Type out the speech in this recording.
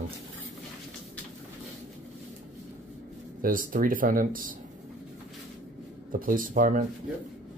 There's three defendants. The police department. Yep.